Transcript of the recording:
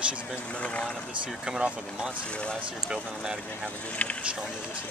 She's been in the middle of the lineup this year, coming off of a monster year last year, building on that again, having a good, strong year this year.